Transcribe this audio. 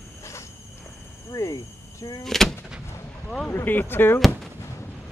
3, 2. 3, 2.